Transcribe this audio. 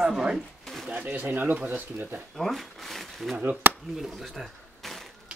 काटेको छैन ल 50 किलो त। ल।